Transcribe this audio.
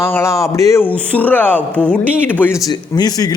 நாங்களாம் அப்படியே உசுரா ஒடுங்கிட்டு போயிடுச்சு மியூசிக்.